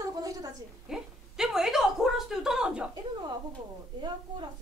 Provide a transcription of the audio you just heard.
のこの人たち。え、でもエドはコーラスって歌なんじゃ。エドのはほぼエアコーラス。